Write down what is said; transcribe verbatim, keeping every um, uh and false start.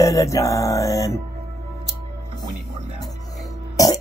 At a time. We need more than that.